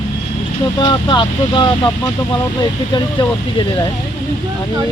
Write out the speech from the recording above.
उष्णता आता आजचं तापमान तर मला वाटतं 41च्या वरती गेलेलं आहे आणि.